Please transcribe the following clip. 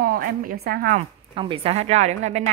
Em bị sao không? Không bị sao hết rồi, đứng lên bên này.